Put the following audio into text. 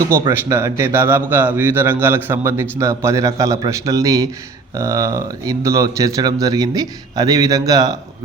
ఇంకో ప్రశ్న అంటే దాదాపుగా వివిధ రంగాలకు సంబంధించిన 10 రకాల ప్రశ్నల్ని ఇందులో చేర్చడం జరిగింది. అదేవిధంగా.